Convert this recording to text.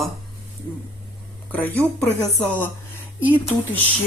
Крайок пров'язала. І тут іще.